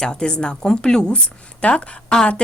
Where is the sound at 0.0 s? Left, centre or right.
Centre.